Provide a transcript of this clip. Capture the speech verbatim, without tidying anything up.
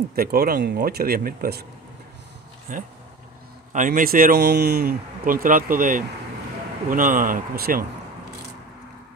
Te cobran ocho o diez mil pesos. ¿Eh? A mí me hicieron un contrato de una, ¿cómo se llama?